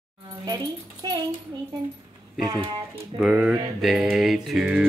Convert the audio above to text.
Ready? Sing, Nathan. Nathan. Happy birthday to